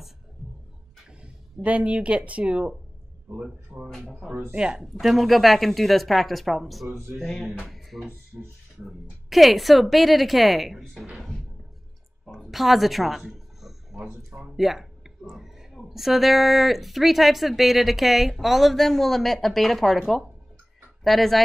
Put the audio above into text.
Then you get to, Electron. Yeah, then we'll go back and do those practice problems. Position. Okay, so beta decay. Positron. Positron? Yeah. So there are three types of beta decay. All of them will emit a beta particle. That is